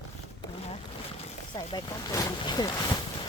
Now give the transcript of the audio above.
นะคะ ใส่ใบก้ามปูลงไป